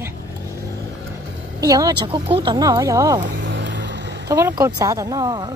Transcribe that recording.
Bây giờ nó chả có cú tao nó rồi. Tôi muốn nó câu giá tao nó.